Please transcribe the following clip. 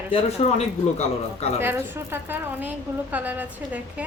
1300-র অনেকগুলো কালার। 1300 টাকার অনেকগুলো কালার আছে দেখেন।